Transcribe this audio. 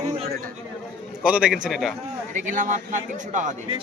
কত দেখেছেন এটা? এটা কিনলাম আপনার 300 টাকা দিয়ে।